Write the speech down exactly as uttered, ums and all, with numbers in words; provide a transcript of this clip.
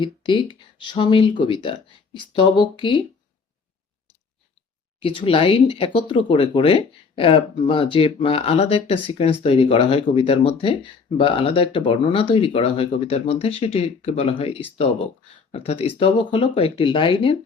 ভিত্তিক সমিল কবিতা। স্তবক কি? কিছু লাইন একত্র করে করে যে আলাদা একটা সিকোয়েন্স তৈরি করা হয় কবিতার মধ্যে বা আলাদা একটা বর্ণনা তৈরি করা হয় কবিতার মধ্যে, সেটিকে বলা হয় স্তবক। অর্থাৎ স্তবক হলো কয়েকটি লাইনের।